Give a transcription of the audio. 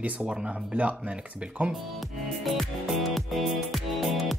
اللي صورناهم بلا ما نكتب لكم.